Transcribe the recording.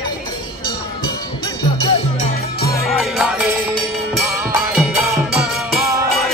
Hare Hare.